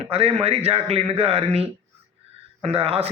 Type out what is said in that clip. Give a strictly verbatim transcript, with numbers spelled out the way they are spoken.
அதே மாதிரி ஜாக்லினுக்கு அருணி, அந்த ஆசி.